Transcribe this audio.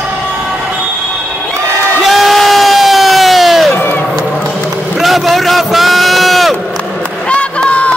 Jest! Brawo, Rafał! Brawo!